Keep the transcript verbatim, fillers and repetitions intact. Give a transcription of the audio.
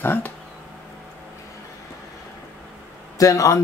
That. Then on